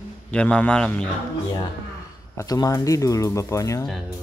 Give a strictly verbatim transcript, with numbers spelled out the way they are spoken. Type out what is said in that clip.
Jangan malam-malam ya. Iya. Atau mandi dulu bapaknya.